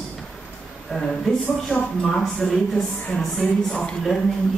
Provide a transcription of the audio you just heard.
This workshop marks the latest in a series of learning.